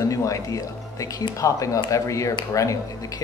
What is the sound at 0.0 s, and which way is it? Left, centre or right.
Speech, left.